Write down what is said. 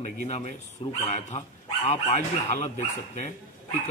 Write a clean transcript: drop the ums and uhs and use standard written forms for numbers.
नगीना में शुरू कराया था। आप आज भी हालत देख सकते हैं कि।